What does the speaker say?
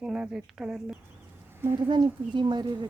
Red கலரில் மருதாணி புதி மாதிரி.